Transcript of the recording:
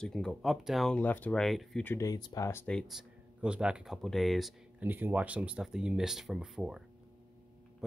So you can go up, down, left to right, future dates, past dates, goes back a couple days, and you can watch some stuff that you missed from before. But